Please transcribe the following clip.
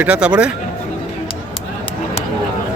এটা তারপরে।